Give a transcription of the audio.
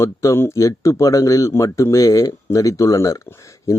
மொத்தம் 8 படங்களில் மட்டுமே நடித்துள்ளனர்.